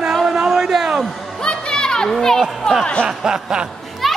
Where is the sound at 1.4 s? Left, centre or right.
Centre.